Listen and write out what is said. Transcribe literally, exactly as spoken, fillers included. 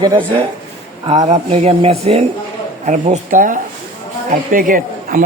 আছে, আর আপনার মেশিন আর বস্তা আর প্যাকেট। আমরা।